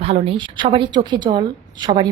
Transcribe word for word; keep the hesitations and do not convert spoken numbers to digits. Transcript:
ভালো নেই, সবারই চোখে জল, সবারই।